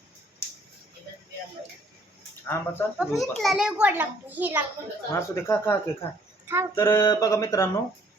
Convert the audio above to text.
आंबा चालतो. पप्पा, इथला लय गोड लागतो, ही लागतो. असू दे, खा खा के खा. खा. तर बघा मित्रांनो.